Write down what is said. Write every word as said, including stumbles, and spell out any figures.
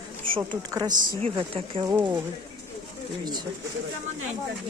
Що тут красиве таке, ой. Дивіться.